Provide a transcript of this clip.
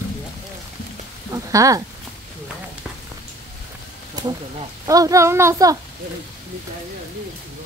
Hả? Ô, rồi nó sao?